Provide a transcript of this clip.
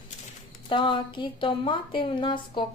Так, і томати в нас.